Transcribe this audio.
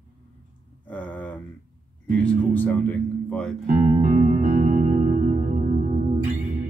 musical sounding vibe.